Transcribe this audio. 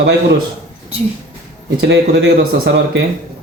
সবাই পুরুষ? জি। এই ছেলে কোথা থেকে দোস্ত সারোয়ারকে?